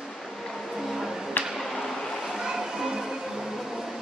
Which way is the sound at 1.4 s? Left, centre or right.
Left.